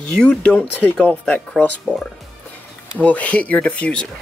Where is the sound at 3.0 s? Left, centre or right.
Left.